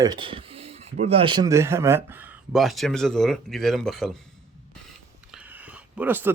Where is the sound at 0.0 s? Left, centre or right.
Centre.